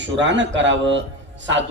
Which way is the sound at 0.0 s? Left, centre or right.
Right.